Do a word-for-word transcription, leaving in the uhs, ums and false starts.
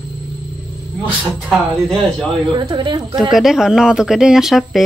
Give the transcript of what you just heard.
Nó sạch thà đi thế là sao? Tôi cái đấy họ no, tôi cái đấy nó sắp.